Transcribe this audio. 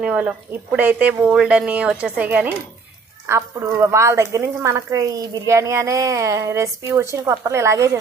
వాళ్ళు. ఇప్పుడైతే బోల్డ్ అని వచ్చేసాయి, కానీ అప్పుడు వాళ్ళ దగ్గర నుంచి మనకు ఈ బిర్యానీ అనే రెసిపీ వచ్చిన కొత్తలో ఇలాగే.